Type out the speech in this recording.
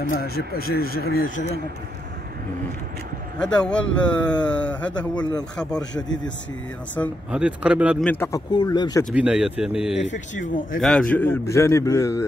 ما j'ai rien compris. هذا هو الخبر الجديد يا سي ناصر. هذه تقريبا هذه المنطقة كلها مشات بنايات يعني. Effectivement. كاع بجانب.